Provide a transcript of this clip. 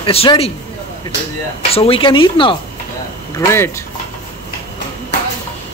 It's ready. Yeah. So we can eat now? Yeah. Great.